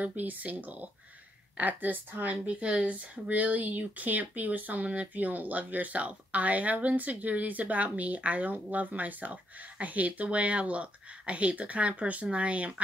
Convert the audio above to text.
Be single at this time, because really you can't be with someone if you don't love yourself. I have insecurities about me. I don't love myself. I hate the way I look. I hate the kind of person I am.